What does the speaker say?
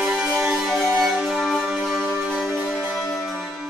(no speech)